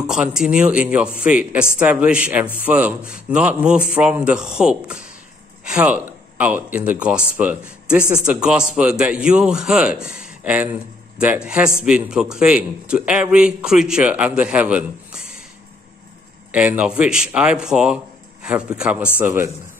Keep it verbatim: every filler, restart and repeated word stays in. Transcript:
Continue in your faith, established and firm, not moved from the hope held out in the gospel. This is the gospel that you heard and that has been proclaimed to every creature under heaven, and of which I, Paul, have become a servant.